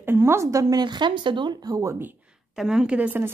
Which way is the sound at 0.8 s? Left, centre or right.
Right.